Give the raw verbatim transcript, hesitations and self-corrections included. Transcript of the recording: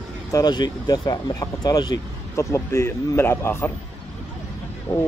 الترجي تدافع، من حق الترجي تطلب بملعب آخر.